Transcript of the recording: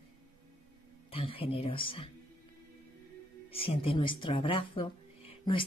Tan generosa. Siente nuestro abrazo, nuestra